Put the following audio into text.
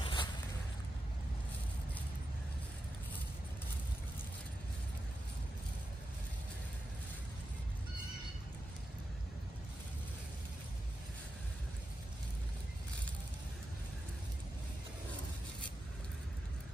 (no speech)